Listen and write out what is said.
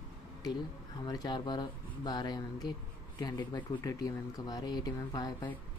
Till हमारे 4 बार 12 mm के 300 bye 230 mm का बार है, 8 mm 5 बाय।